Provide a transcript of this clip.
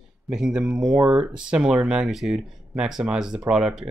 Making them more similar in magnitude maximizes the product.